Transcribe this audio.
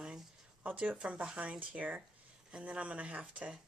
I'll do it from behind here, and then I'm going to have to